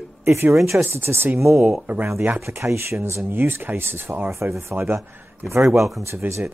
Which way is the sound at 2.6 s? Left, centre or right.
Right.